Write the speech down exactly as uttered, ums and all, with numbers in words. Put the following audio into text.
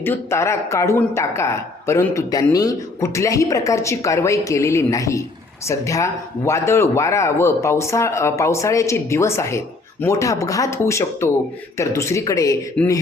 विद्युत तारा काढून टाका, परंतु त्यांनी कुठल्याही प्रकारची कारवाई केलेली नाही. सध्या वादळ वारा व पावसा पावसाळ्याचे दिवस आहेत, मोठा अपघात होऊ शकतो. तर दुसरीकडे.